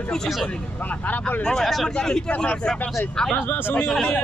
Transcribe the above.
বাস বাস, উনি।